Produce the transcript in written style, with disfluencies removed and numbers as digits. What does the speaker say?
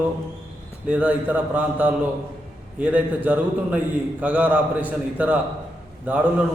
లేదా ఇతర ప్రాంతాల్లో ఏదైతే జరుగుతున్న ఈ కగార్ ఆపరేషన్, ఇతర దాడులను.